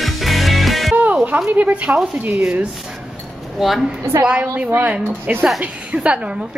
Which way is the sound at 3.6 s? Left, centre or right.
Centre.